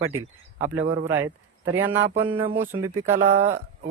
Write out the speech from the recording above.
पाटील आपल्या बरोबर आहेत. तर यांना आपण मोसंबी पिकाला.